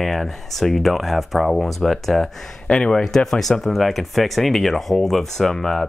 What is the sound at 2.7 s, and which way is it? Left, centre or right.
Speech, centre.